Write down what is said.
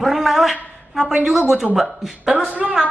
Pernah lah. Ngapain juga gue coba? Ih. Terus lu ngapain?